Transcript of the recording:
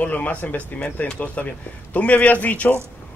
Lo demás en vestimenta y en todo está bien. Tú me habías dicho.